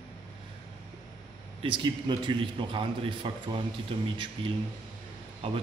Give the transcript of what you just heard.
Es gibt natürlich noch andere Faktoren, die da mitspielen, aber